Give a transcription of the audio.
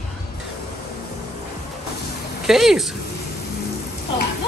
Que isso?